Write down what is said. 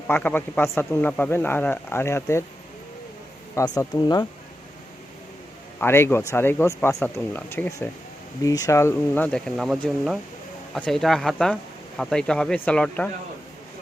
পাকাপাকি 5 হাত উন্না পাবেন, আর আড়াই হাতের 5 হাত উন্না, 2.5 গজ, 2.5 গজ 5 হাত উন্না, ঠিক আছে? বিশাল উন্না দেখেন, নামাজি উন্না। আচ্ছা, এটা হাতা, হাতা এটা হবে, সালোয়ারটা।